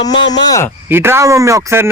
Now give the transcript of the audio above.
అమ్మా అమ్మా ఇట్రా మమ్మీ ఒకసారి.